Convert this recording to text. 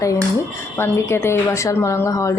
అయ్యింది. 1 వీక్ అయితే ఈ వర్షాల మూలంగా హాలిడే.